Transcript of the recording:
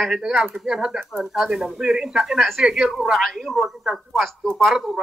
Dagaalka miyaan hadda aan aadayna? Muxuu yidhi? Inaa isaga geel u raaca ii roon intaan kuwaas doofaarada u.